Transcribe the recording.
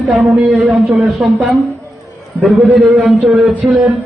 কারণ উনি এই অঞ্চলের সন্তান, দীর্ঘদিন এই অঞ্চলে ছিলেন।